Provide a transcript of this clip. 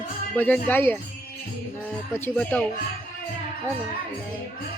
ભજન ગાઈએ અને પછી બતાવું, હે ને? એટલે.